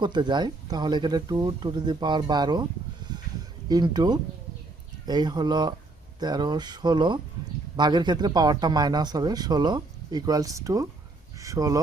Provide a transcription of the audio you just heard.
করতে যাই, তাহলে এখানে 2 2 to the power 12 into এই হলো 13, 16, ভাগের ক্ষেত্রে পাওয়ারটা মাইনাস হবে, 16 ইকুয়ালস টু 16।